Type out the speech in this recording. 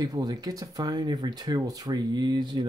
People that gets a phone every 2 or 3 years, you